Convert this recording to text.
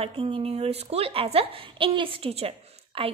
Working in your school as a English teacher. I